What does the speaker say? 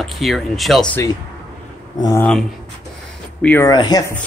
Here in Chelsea. We are a half a